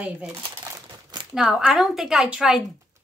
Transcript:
Now, I don't think I tried.